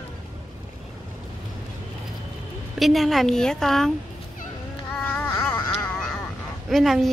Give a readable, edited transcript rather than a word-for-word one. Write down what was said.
Bin đang làm gì á con? Bin làm gì?